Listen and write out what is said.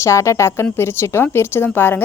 ஷார்ட்டாக டக்குன்னு பிரிச்சுட்டோம். பிரித்ததும் பாருங்கள்.